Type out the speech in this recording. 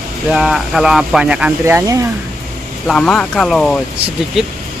Ya, kalau banyak antriannya lama, kalau sedikit.